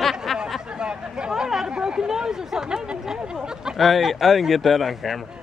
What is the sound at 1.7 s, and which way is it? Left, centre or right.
Chatter, centre.